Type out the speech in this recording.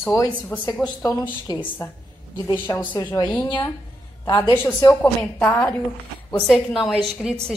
Se você gostou, não esqueça de deixar o seu joinha, tá? Deixa o seu comentário. Você que não é inscrito, se